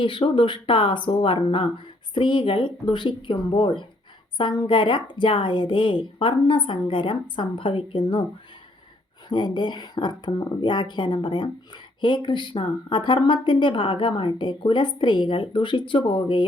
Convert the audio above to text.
സ്ത്രീഷു ദുഷ്ടാസു വർണ്ണ, സ്ത്രീകൾ ദുഷിക്കുമ്പോൾ സങ്കര ജായതേ, വർണ്ണസങ്കരം സംഭവിക്കുന്നു. അതിന്റെ അർത്ഥം വ്യാഖ്യാനം പറയാം. ഹേ കൃഷ്ണ, അധർമ്മത്തിന്റെ ഭാഗമായിട്ട് കുലസ്ത്രീകൾ ദുഷിച്ചു പോവുകയും.